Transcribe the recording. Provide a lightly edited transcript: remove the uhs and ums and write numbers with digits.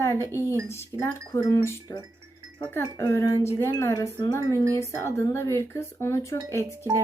İyi ilişkiler kurmuştu. Fakat öğrencilerin arasında Münise adında bir kız onu çok etkilemişti.